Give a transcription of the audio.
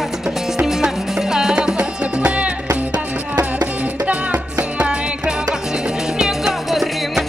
Снимай свое платье, Блэк Бакарди, танцы в моей кровати. Не говори мне.